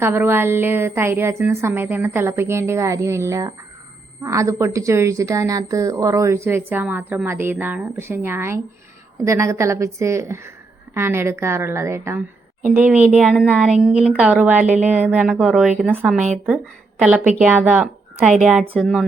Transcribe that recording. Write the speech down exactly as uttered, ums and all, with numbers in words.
Cover പാലിൽ തൈര് കാച്ചുന്ന സമയത്ത് ഇങ്ങനെ തിളപ്പിക്കേണ്ട കാര്യമില്ല. അത് പൊട്ടിച്ചൊഴിച്ചിട്ട് അതിനകത്ത് ഉറ ഒഴിച്ച് വെച്ചാൽ മാത്രം മതി എന്നാണ്. പക്ഷെ ഞാൻ ഇതണക്ക് തിളപ്പിച്ച് ആണ് എടുക്കാറുള്ളത് കേട്ടോ. എന്റെ ഈ വീഡിയോ ആണെന്ന് ആരെങ്കിലും കവറ് പാലിൽ ഇത് കണക്ക് ഉറ ഒഴിക്കുന്ന സമയത്ത് തിളപ്പിക്കാതെ തൈര് കാച്ചുന്നുണ്ടെങ്കിൽ.